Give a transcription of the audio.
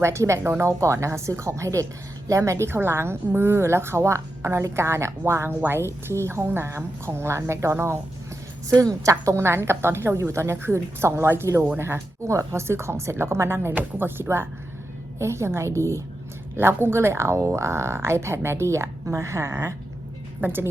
แวะที่แมคโดนัลล์ก่อนนะคะ ซื้อของให้เด็ก แล้วแมดดี้เขาล้างมือแล้วเขาอะเอานาฬิกาเนี่ยวางไว้ที่ห้องน้ำของร้านแมคโดนัลล์ ซึ่งจากตรงนั้นกับตอนที่เราอยู่ตอนนี้คือ 200 กิโลนะคะ กุ้งแบบพอซื้อของเสร็จแล้วก็มานั่งในรถกุ้งก็คิดว่า เอ๊ะ ยังไงดี แล้วกุ้งก็เลยเอาiPad แมดดี้อะมาหา มันจะมี